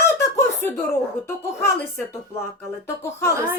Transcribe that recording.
Отако всю дорогу, то кохалися, то плакали, то кохалися.